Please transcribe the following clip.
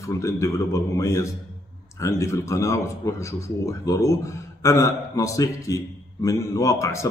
Front end developer مميز عندي في القناة، وروحوا شوفوه واحضروه. أنا نصيحتي من واقع.